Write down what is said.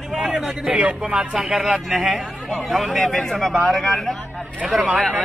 අපි ඔක්කොම අත්සන් කරලත් නැහැ. නමුත් මේ පෙත්සම බාර ගන්න. ඒතර මහත්මයා.